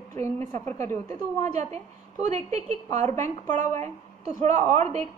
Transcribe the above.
Train में सफ़र कर रहे होते हैं, तो वहाँ जाते हैं तो वो देखते हैं कि एक पावर बैंक पड़ा हुआ है। तो थोड़ा और देखते।